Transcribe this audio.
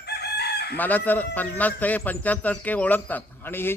मला तर 50 ते 75% ओळखतात आणि ही.